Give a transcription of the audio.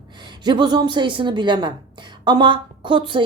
Ribozom sayısını bilemem. Ama kod sayısı